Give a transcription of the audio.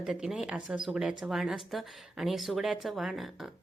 पद्धतीने असं सुगड्याचं वाण असतं आणि हे सुगड्याचं वाण.